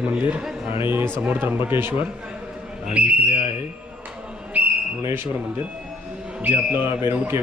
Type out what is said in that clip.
मंदिर आणि समोर त्र्यंबकेश्वर आणि इकडे आहे घृष्णेश्वर मंदिर, जे आपलं वेरूळ.